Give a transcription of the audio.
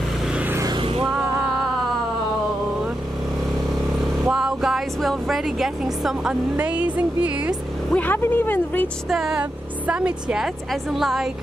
Wow. Wow, guys, we're already getting some amazing views. We haven't even reached the summit yet, as in like